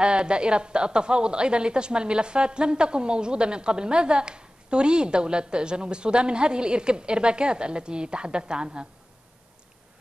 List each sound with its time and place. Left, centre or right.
0.0 s a woman's voice: right